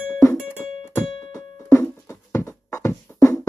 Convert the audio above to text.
(no speech)